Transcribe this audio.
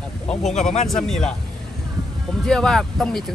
ของผมกับประมาณซ้ำนี่ล่ะ ผมเชื่อว่าต้องมีถึง